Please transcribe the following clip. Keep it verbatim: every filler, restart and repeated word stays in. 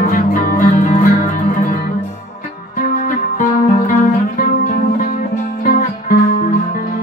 (no speech)